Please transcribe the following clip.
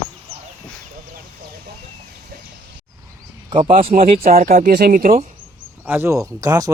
કપાસમાંથી ચાર કાપીએ છે મિત્રો. આ જો ઘાસ.